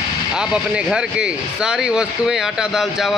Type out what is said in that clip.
आप अपने घर के सारी वस्तुएं, आटा, दाल, चावल।